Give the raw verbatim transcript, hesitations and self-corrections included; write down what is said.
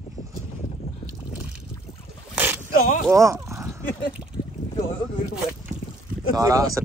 Đó. Ủa. Trời ơi, luôn rồi. Đó đó, xịt.